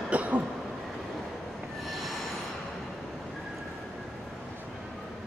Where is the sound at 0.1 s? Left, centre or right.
Right.